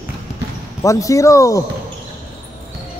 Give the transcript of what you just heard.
1-0.